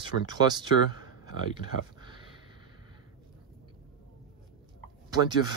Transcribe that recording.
Instrument cluster, you can have plenty of